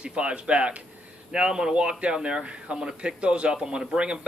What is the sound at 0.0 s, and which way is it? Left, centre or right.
A man's voice, centre.